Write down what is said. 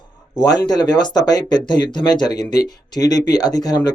వాలంటీర్ల వ్యవస్థపై పెద్ద యుద్ధమే జరిగింది. టీడీపీ అధికారంలో.